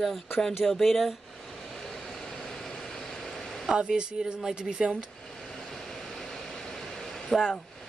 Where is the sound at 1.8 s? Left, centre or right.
Centre.